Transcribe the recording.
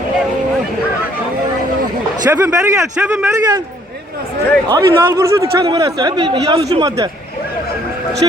Şefim beri gel, şefim beri gel. Abi nalburcu dükkanı burası. Hep yanıcı madde. Çık.